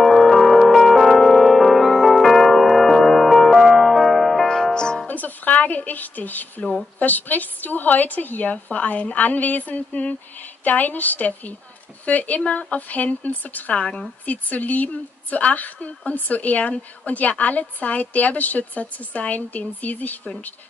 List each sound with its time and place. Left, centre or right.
0.0 s music: centre
4.7 s music: centre
5.0 s music: left
6.6 s a woman's voice: left
13.7 s speech: centre
14.2 s a woman's voice: left